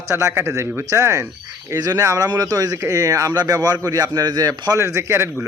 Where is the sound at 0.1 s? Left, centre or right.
Right.